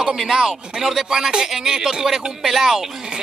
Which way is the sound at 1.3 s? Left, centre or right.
Right.